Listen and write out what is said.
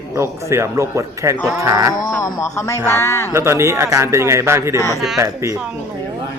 โรคเสื่อมโรคปวดแข้งปวดขา อ๋อหมอเขาไม่ว่าง แล้วตอนนี้อาการเป็นยังไงบ้างที่ดื่มมา 18 ปี ของหนู